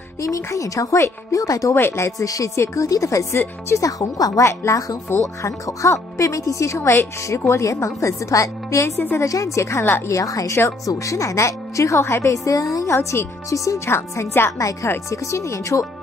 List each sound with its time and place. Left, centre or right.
0.2 s a woman's voice: left
1.8 s speech: left
2.1 s a woman's voice: left
14.6 s a woman's voice: left